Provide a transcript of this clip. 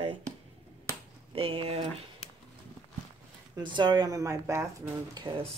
There. I'm sorry I'm in my bathroom because